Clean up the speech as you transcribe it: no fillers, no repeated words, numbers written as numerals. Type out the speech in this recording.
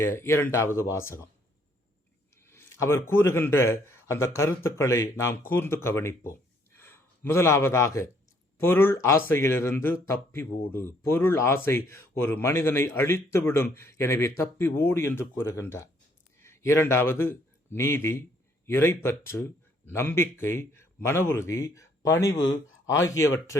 இரண்டாவது வாசகம். அவர் கூறுகின்ற அந்த கருத்துக்களை நாம் கூர்ந்து கவனிப்போம். முதலாவதாக, பொருள் ஆசையிலிருந்து தப்பி ஓடு. பொருள் ஆசை ஒரு மனிதனை அழித்துவிடும், எனவே தப்பி ஓடு என்று கூறுகின்றார். இரண்டாவது, நீதி, இறைப்பற்று, நம்பிக்கை, மனவுறுதி, பணிவு ஆகியவற்றை.